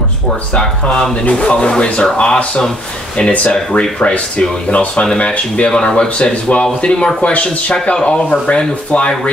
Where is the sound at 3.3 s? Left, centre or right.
Left.